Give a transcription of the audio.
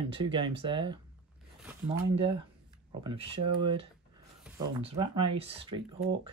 Two games there. Minder, Robin of Sherwood, Roland's Rat Race, Street Hawk.